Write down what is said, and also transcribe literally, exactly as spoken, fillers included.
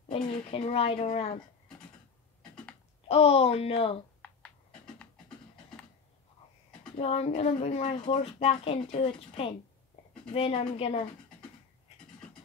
Then you can ride around. Oh no. So I'm gonna bring my horse back into its pen. Then I'm gonna.